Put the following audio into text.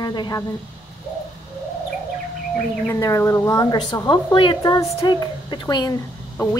They haven't. Leave them in there a little longer, so hopefully it does take between a week.